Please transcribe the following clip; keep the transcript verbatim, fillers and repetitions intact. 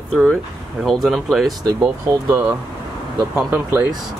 Through it, it holds it in place. They both hold the, the pump in place.